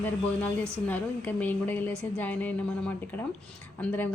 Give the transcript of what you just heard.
అందరు భోజనాలు చేస్తున్నారు. ఇంకా మేము కూడా వెళ్ళేసి జాయిన్ అయినాం అనమాట. ఇక్కడ అందరం.